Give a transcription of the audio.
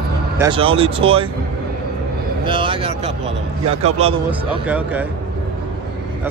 That's your only toy? No, I got a couple other ones. You got a couple other ones? Okay, okay.